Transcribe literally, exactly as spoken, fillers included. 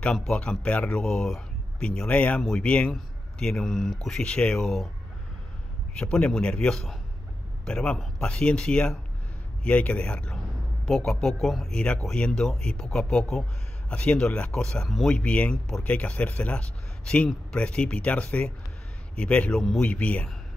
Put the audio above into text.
Campo a campearlo piñolea muy bien, tiene un cuchicheo, se pone muy nervioso, pero vamos, paciencia y hay que dejarlo. Poco a poco irá cogiendo y poco a poco haciéndole las cosas muy bien, porque hay que hacérselas sin precipitarse y verlo muy bien.